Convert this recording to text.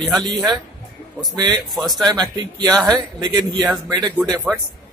ली है, उसमें first time acting किया है, लेकिन he has made a good efforts.